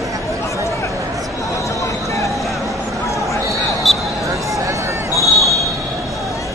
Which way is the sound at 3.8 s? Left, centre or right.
Centre.